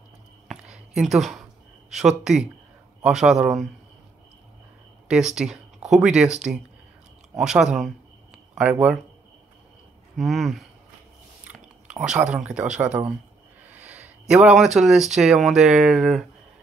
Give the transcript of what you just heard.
কিন্তু সত্যি অসাধারণ টেস্টি, খুবই টেস্টি, অসাধারণ। আরেকবার, অসাধারণ খেতে, অসাধারণ। এবার আমাদের চলে এসছে আমাদের।